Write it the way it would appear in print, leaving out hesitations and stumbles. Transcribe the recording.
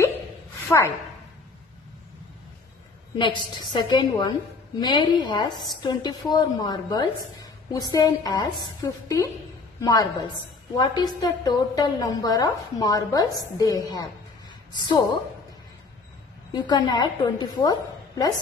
5. Next, second one, Mary has 24 marbles, Hussein has 15 marbles. What is the total number of marbles they have? So, you can add 24 plus